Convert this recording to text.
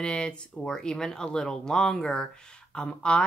Minutes or even a little longer. I